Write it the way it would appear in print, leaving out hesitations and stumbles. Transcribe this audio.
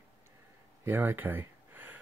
Yeah, okay.